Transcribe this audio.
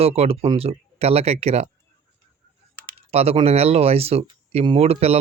కోడి పుంజు తెల్ల కక్కిర, 11 నెలల వయసు. ఈ మూడు పిల్లలు.